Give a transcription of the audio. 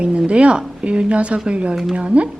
있는데요. 이 녀석을 열면은